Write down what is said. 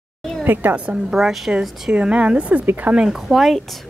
Picked out some brushes too. Man, this is becoming quite